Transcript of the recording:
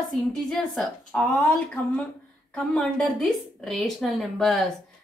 Integers all come under this rational numbers.